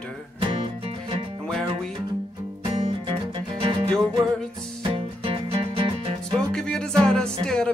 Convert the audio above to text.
And where are we? Your words spoke of your desire to stay out of